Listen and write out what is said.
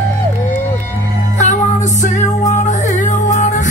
I wanna see, wanna hear, wanna.